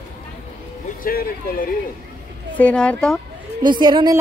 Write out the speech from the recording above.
Muy chévere el colorido. Sí, ¿no es cierto? Lo hicieron en